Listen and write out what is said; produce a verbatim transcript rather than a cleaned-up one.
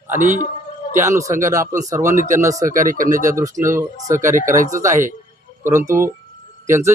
आणि त्या अनुषंगानं आपण सर्वांनी त्यांना सहकार्य करण्याच्या दृष्टीनं सहकार्य करायचंच आहे, परंतु त्यांचं.